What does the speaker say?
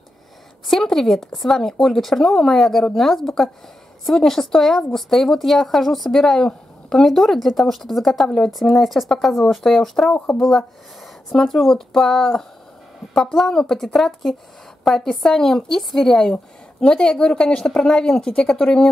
Всем привет! С вами Ольга Чернова, моя огородная азбука. Сегодня 6 августа, и вот я хожу, собираю помидоры для того, чтобы заготавливать семена. Я сейчас показывала, что я у Штрауха была. Смотрю вот по плану, по тетрадке, по описаниям и сверяю. Но это я говорю, конечно, про новинки, те, которые мне